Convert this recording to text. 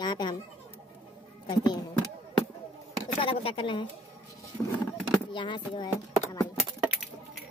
यहाँ पे हम कस दिए हैं। उसके बाद आपको क्या करना है, यहाँ से जो है हमारी।